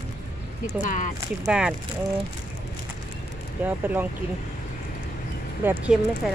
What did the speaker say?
10 บาท 10 บาท เออ เดี๋ยวไปลองกิน แบบเค็มไม่ใส่